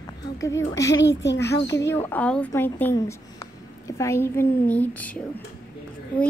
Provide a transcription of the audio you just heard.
I'll give you anything. I'll give you all of my things if I even need to. Please.